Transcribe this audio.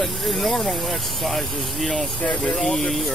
Normal exercises, you don't start with E.